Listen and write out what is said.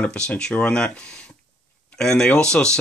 100% sure on that. And they also